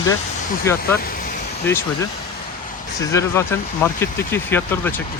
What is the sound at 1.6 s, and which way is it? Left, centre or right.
Speech, centre.